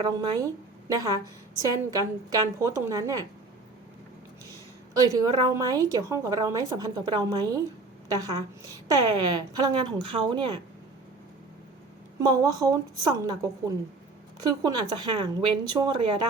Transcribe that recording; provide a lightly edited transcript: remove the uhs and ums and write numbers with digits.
เราไหมนะคะ เช่นการโพสต์ตรงนั้นเนี่ย เอ่ยถึงเราไหมเกี่ยวข้องกับเราไหมสัมพันธ์กับเราไหมนะคะ แต่พลังงานของเขาเนี่ย มองว่าเขาส่องหนักกว่าคุณ คือคุณอาจจะห่างเว้นช่วงระยะได้